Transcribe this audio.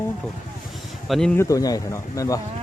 โหปลานิลคือตัวใหญ่แท้เนาะแม่นบ่